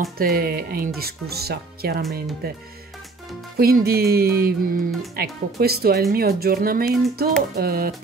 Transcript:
È indiscussa, chiaramente. Quindi ecco, questo è il mio aggiornamento.